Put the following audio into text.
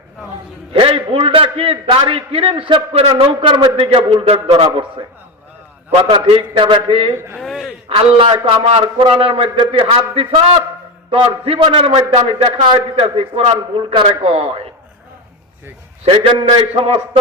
এই ভুলটা কি দাড়ি কিরেন শেপ করে নৌকার মধ্যে গিয়ে ভুলটা ধরা পড়ছে। কথা ঠিক না বেঠি? আল্লাহ আমার কোরআনের মধ্যে তুই হাত দিছ, তোর জীবনের মধ্যে আমি দেখা দিতেছি কোরআন ভুল কারে কয়। সেই জন্য এই সমস্ত।